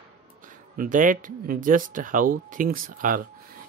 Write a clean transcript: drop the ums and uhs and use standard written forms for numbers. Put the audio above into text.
That just how things are.